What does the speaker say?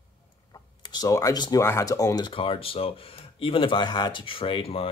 So I just knew I had to own this card. So even if I had to trade my